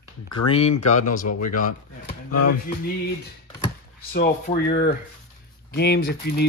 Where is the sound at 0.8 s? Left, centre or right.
Left.